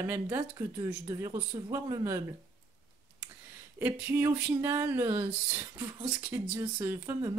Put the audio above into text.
Même date que je devais recevoir le meuble. Et puis au final, pour ce qui est de ce fameux